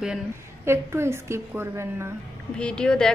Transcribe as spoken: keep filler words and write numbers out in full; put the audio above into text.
একটু স্কিপ করবেন না। ভিডিও।